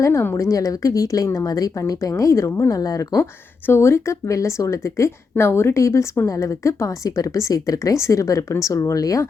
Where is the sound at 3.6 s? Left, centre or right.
Left.